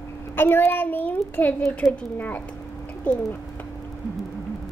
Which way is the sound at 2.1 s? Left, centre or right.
Left.